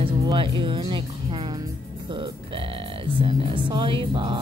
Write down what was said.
What unicorn poop is and it's.